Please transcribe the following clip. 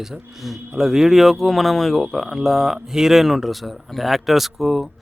Sir. అలా వీడియోకు మనం ఒక అలా హీరోయిన్లు ఉంటారు సార్. అంటే యాక్టర్స్కు.